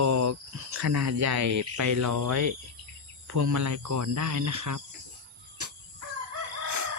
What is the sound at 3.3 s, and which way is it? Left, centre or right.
Cricket, right.